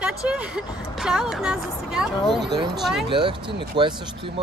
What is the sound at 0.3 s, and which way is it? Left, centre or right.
Speech, centre.